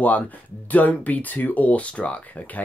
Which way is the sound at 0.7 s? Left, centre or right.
Left.